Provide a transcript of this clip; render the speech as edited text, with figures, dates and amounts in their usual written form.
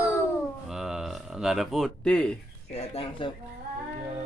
Wah, nggak ada putih. Saya langsung.